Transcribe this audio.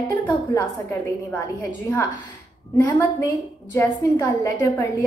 Letter का खुलासा कर देने वाली है। जी हाँ, नेहमत ने जैस्मिन का लेटर पढ़ लिया।